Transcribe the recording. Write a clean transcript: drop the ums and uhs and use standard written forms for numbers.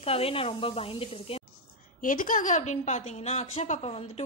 நான் ரொம்ப பயந்துட்டு இருக்கேன். எதுக்காக அப்படின்னு பார்த்தீங்கன்னா, அக்ஷா பாப்பா வந்துட்டு.